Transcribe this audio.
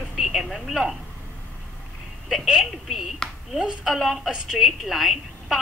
mm long. The end B moves along a straight line.